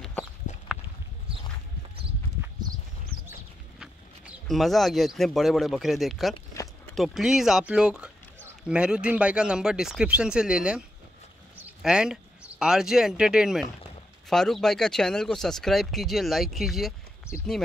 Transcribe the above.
मज़ा आ गया इतने बड़े बड़े बकरे देखकर। तो प्लीज़ आप लोग मेहरुद्दीन भाई का नंबर डिस्क्रिप्शन से ले लें and RJ entertainment Farooq भाई का चैनल को सब्सक्राइब कीजिए, लाइक कीजिए। इतनी।